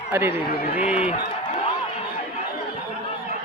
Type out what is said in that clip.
अरे रे रे रे रे.